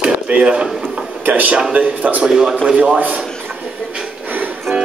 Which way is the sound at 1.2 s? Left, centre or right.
Right.